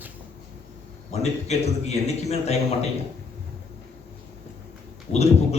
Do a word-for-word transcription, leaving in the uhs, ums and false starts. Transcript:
மன்னிப்பு கேட்டதுக்கு என்னைக்குமே நான் தயங்க மாட்டேங்க. உதிரி பூக்கள்.